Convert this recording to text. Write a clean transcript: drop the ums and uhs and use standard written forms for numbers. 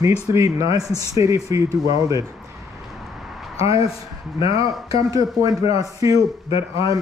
Needs to be nice and steady for you to weld it. I have now come to a point where I feel that I'm